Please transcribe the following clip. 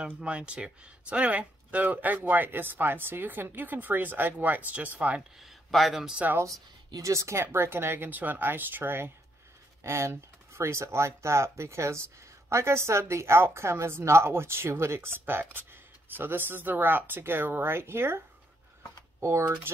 Mine too. So anyway, the egg white is fine. So you can freeze egg whites just fine by themselves. You just can't break an egg into an ice tray and freeze it like that because, like I said, the outcome is not what you would expect. So this is the route to go right here, or